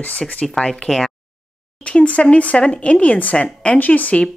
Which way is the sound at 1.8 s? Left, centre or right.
Left.